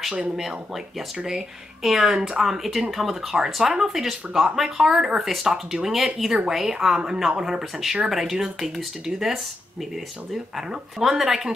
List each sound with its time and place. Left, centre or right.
1.2 s speech: centre
2.1 s speech: centre
2.4 s speech: centre
11.0 s speech: centre